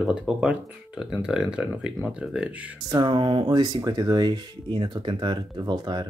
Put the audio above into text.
Voltei para o quarto, estou a tentar entrar no ritmo outra vez. São 11h52 e ainda estou a tentar voltar.